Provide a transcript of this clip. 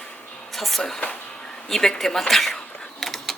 샀어요. 200 대만 달러.